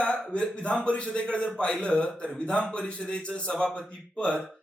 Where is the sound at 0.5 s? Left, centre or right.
Left.